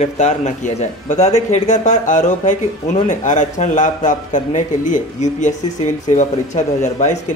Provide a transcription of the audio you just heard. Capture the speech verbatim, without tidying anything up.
गिरफ्तार न किया जाए। बता दें, खेड़कर पर आरोप है कि उन्होंने आरक्षण लाभ प्राप्त करने के लिए यूपीएससी सिविल सेवा परीक्षा दो हज़ार बाईस के।